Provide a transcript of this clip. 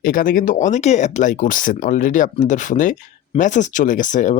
এখানে কিন্তু অনেকে অ্যাপ্লাই করছেন, অলরেডি আপনাদের ফোনে মেসেজ চলে গেছে।